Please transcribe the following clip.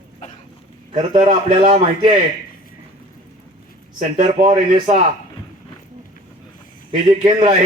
खरं तर आपल्याला माहिती आहे, centre for renaissance हे जे केंद्र आहे.